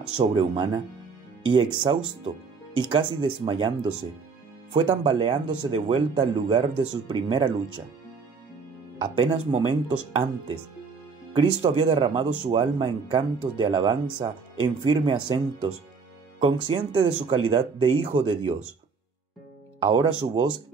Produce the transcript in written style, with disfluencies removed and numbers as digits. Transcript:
Sobrehumana, y exhausto y casi desmayándose, fue tambaleándose de vuelta al lugar de su primera lucha. Apenas momentos antes, Cristo había derramado su alma en cantos de alabanza, en firmes acentos, consciente de su calidad de Hijo de Dios. Ahora su voz